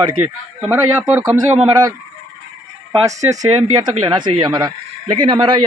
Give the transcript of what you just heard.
की। तो हमारा यहाँ पर कम से कम हमारा 5 से 6 एम्पियर तक लेना चाहिए हमारा। लेकिन हमारा।